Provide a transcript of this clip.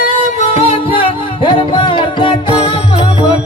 मोक्ष, धर्मार्थ काम.